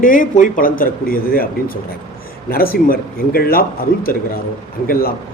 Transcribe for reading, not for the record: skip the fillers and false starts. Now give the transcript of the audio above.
போய் பலன் தரக்கூடியது அப்படின்னு சொல்கிறாங்க. நரசிம்மர் எங்கெல்லாம் அருள் தருகிறாரோ அங்கெல்லாம்.